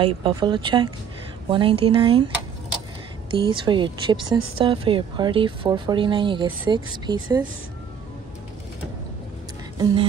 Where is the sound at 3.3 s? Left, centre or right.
Centre.